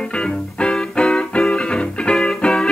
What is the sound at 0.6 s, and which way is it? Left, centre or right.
Music, centre.